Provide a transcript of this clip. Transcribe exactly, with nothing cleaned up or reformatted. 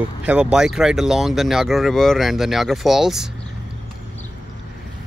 Have a bike ride along the Niagara River and the Niagara Falls.